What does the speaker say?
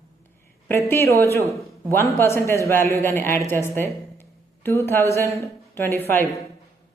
ప్రతిరోజు 1% వాల్యూ కానీ యాడ్ చేస్తే 2025.